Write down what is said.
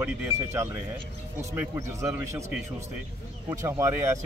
बड़ी देर से चल रहे हैं, उसमें कुछ रिजर्वेशंस के इश्यूज थे, कुछ हमारे ऐसे।